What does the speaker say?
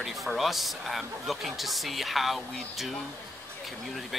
For us, looking to see how we do community-based.